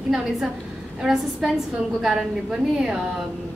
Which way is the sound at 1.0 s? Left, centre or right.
Centre.